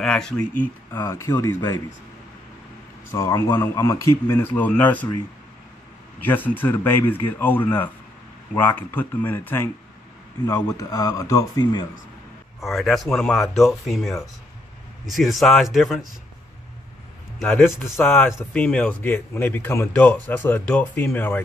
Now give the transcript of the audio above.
Actually kill these babies. So I'm gonna keep them in this little nursery just until the babies get old enough where I can put them in a tank, you know, with the adult females. All right, that's one of my adult females. You see the size difference? Now this is the size the females get when they become adults. That's an adult female right